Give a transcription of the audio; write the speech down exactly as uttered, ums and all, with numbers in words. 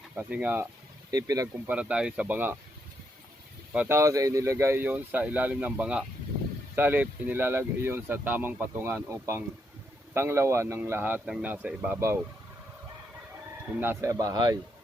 Kasi nga, ipinagkumpara tayo sa banga. Pagkatapos ay inilagay yon sa ilalim ng banga. Sa halip, inilalagay yon sa tamang patungan upang tanglawan ng lahat ng nasa ibabaw. Yung nasa bahay.